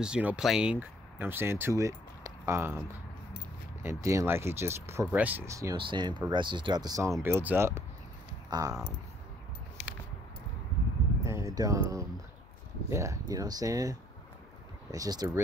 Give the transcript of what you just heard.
You know, playing, you know what I'm saying, to it. And then like it just progresses, you know what I'm saying, progresses throughout the song, builds up. Yeah, you know what I'm saying? It's just a